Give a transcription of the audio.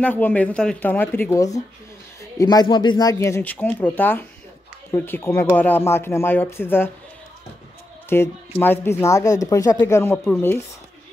Na rua mesmo, tá, gente? Então não é perigoso. E mais uma bisnaguinha a gente comprou, tá? Porque como agora a máquina é maior, precisa ter mais bisnaga. Depois a gente vai pegando uma por mês.